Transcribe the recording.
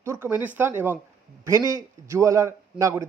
Turkmenistan এবং ভেনিজুয়েলার নাগরিক।